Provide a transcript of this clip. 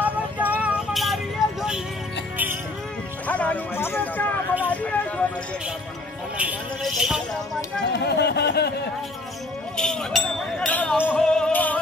மறக்காமல் அறிய சொல்லி, மறக்காமல் அறிய சொல்லி.